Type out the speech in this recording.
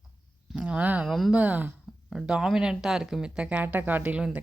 ஆனால் ரொம்ப டாமினண்ட்டாக இருக்குது மித்த கேட்டை காட்டிலும் இந்த.